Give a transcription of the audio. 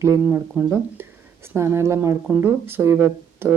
Clean ಮಾಡಿಕೊಂಡು, ಸ್ನಾನ ಎಲ್ಲ ಮಾಡಿಕೊಂಡು, ಸೊ ಇವತ್ತು.